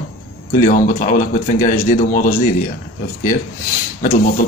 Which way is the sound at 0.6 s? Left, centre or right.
Left.